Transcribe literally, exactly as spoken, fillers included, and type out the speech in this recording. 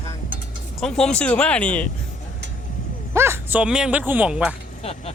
ของผมซื้อมานี่ มาสมเมียงเบิดคู่หม่องว่ะ